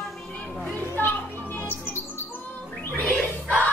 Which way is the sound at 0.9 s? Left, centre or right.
Left.